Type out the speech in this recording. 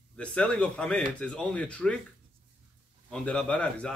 The selling of chametz is only a trick on the Rabbanan. It's a